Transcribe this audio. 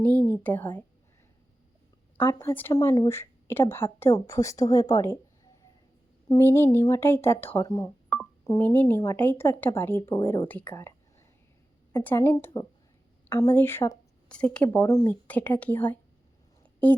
মেনেই নিতে হয়। আর পাঁচটা মানুষ এটা ভাবতে অভ্যস্ত হয়ে পড়ে, মেনে নেওয়াটাই তার ধর্ম, মেনে নেওয়াটাই তো একটা বাড়ির বউয়ের অধিকার। আর জানেন তো আমাদের সব থেকে বড় মিথ্যেটা কী হয়? এই।